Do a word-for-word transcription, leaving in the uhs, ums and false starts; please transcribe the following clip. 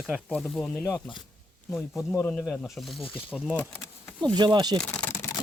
Така подобова нельотна. Ну і подмору не видно, щоб був якийсь подмор. Ну, бджола ще.